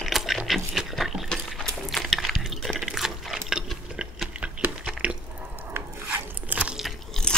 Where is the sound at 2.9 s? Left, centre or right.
Centre.